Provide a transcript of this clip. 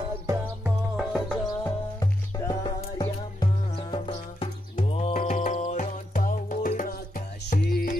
Gamoja Daria mama Woron pawoi makashi.